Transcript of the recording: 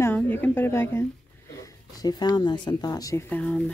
No, you can put it back in. She found this and thought she found